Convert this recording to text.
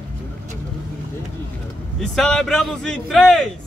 E celebramos em 3,